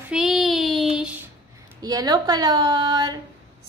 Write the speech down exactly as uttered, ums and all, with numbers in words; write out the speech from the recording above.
Fish, yellow color.